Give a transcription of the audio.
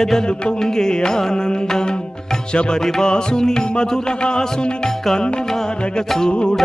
ఎదలు పొంగే ఆనందం, శబరివాసుని మధురహాసుని కన్నులారగ చూడ.